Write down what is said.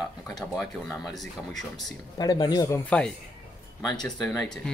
Mkataba wake unamalizika mwisho wa msimu. Pale Man U hapamfai. Manchester United.